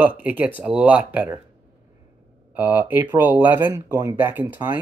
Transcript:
Look, it gets a lot better. April 11, going back in time.